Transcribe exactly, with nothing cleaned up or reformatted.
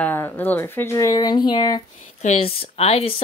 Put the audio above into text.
A little refrigerator in here, 'cause I decided.